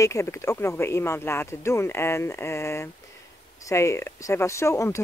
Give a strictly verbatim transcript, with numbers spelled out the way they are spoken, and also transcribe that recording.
Heb ik het ook nog bij iemand laten doen en uh, zij, zij was zo ontroerd.